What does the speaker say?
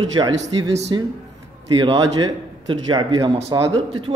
ترجع لستيفنسون، تراجع، ترجع بها مصادر.